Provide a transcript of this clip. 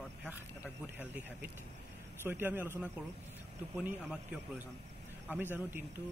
অভ্যাস, এটা good healthy habit. চ' এতিয়া আমি আলোচনা কৰোঁ টোপনি আমাক কিয় প্ৰয়োজন। আমি জানো দিনটো।